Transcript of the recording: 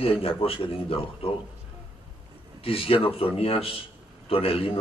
1998 της γενοκτονίας των Ελλήνων.